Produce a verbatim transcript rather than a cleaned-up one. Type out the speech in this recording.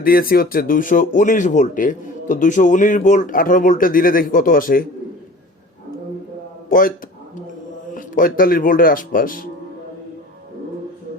দিয়েছি হচ্ছে দুইশো উনিশ ভোল্টে। তো দুইশো উনিশ ভোল্ট আঠারো ভোল্টে দিলে দেখি কত আসে, পঁয়তাল্লিশ ভোল্টের আশপাশ।